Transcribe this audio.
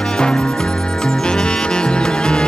(no speech)